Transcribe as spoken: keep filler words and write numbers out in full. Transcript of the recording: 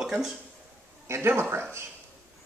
Republicans and Democrats.